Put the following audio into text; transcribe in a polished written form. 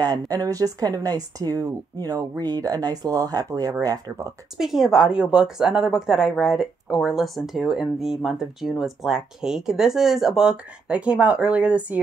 And it was just kind of nice to, you know, read a nice little happily ever after book. Speaking of audiobooks, another book that I read or listened to in the month of June was Black Cake. This is a book that came out earlier this year.